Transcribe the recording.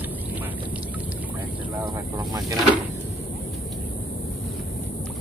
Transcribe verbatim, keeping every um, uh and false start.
Más. A este lado saco los más grandes.